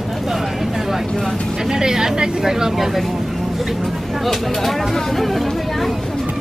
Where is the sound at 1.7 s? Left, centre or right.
Centre.